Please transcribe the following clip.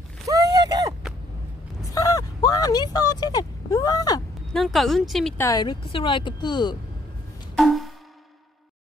最悪。さあ、わあ、水落ちて、うわ、なんかうんちみたい。 Looks like poo.